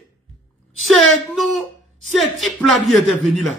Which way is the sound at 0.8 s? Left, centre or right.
Centre.